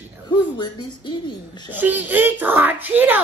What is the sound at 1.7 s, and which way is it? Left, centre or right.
Speech, centre.